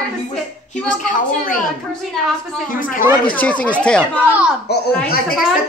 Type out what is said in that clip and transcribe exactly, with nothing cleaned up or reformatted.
He was, he was cowering. Complete opposite. He was Look, he's chasing his tail. Oh, oh, I think I stepped.